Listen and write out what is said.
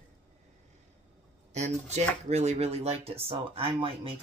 And Jack really, really liked it, so I might make